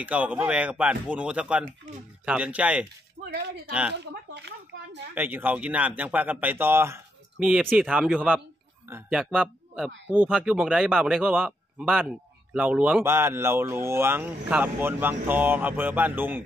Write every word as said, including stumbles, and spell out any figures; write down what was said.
เก่ากับมาแวกับบ้านผู้หนูซะก่อน ครับ เรียนชัย อ่า ไปกินข้าวกินน้ำจังพากันไปต่อ มี FC ถามอยู่ครับว่า อ่ะ อยากว่าเอ่อผู้พักอยู่หม่องใดบ้านหม่องใดเขาว่าบ้านเหล่าหลวง บ้านเหล่าหลวง ครับ ตำบลวังทองอำเภอบ้านดุง